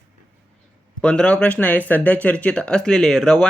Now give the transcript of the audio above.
15वा प्रश्न आहे, सध्या चर्चेत असलेले रवा.